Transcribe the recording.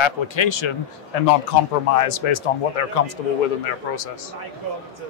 Application and not compromise based on what they're comfortable with in their process.